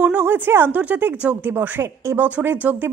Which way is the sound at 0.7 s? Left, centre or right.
Right.